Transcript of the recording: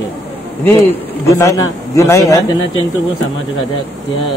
Ini dia naik kan? Kena macam tu pun sama juga dia.